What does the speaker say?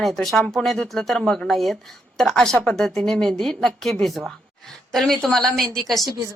येतो. शॅम्पूने धुतलं तर मग नाही येत. तर अशा पद्धतीने मेहंदी नक्की भिजवा. तर मी तुम्हाला मेहंदी कशी भिजवा.